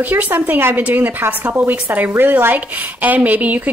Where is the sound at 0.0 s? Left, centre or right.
Right.